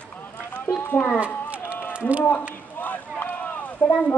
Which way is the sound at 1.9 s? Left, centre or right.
Right.